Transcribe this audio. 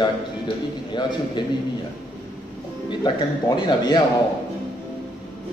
旗就已经会晓唱甜蜜蜜啊！你逐工弹你若袂晓吼。